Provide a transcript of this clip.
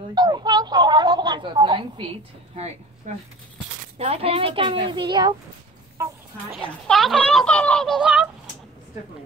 Really tight. All right, so it's 9 feet. All right. Go ahead. Now can I make a video? Yeah. Now can I make a video? Stiffer.